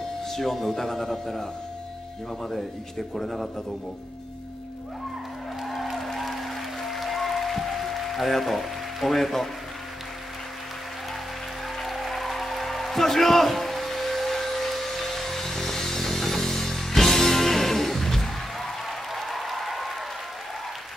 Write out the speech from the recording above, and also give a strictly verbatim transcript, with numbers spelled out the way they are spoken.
シオンの歌がなかったら今まで生きてこれなかったと思う。ありがとう。おめでとう。そうしろ。